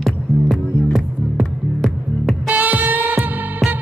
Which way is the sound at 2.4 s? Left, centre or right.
Right.